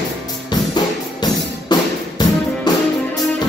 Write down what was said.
(no speech)